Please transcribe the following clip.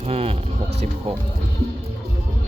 5 66.